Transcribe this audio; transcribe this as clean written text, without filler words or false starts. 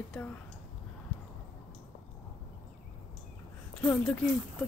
Ладно, такий.